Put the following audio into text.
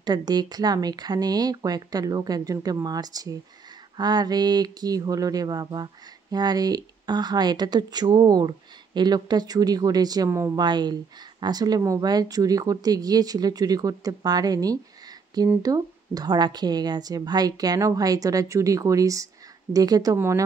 একটা দেখলাম এখানে কয়েকটা লোক একজনকে মারছে। আরে কি হলো রে বাবা! আরে আহা, এটা তো চোর। এই লোকটা চুরি করেছে মোবাইল। আসলে মোবাইল চুরি করতে গিয়েছিল, চুরি করতে পারেনি, কিন্তু ধরা খেয়ে গেছে। ভাই কেন ভাই তোরা চুরি করিস? দেখে তো মনে।